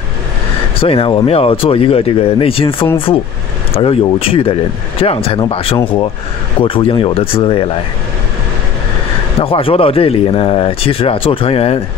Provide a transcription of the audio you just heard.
所以呢，我们要做一个这个内心丰富而又有趣的人，这样才能把生活过出应有的滋味来。那话说到这里呢，其实啊，做船员。